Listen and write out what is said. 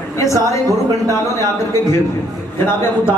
ये सारे गुरु घंटालों ने आकर के घेर लिया। जनाब अबू।